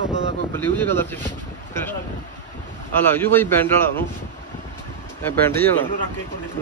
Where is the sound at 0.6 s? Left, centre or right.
Centre.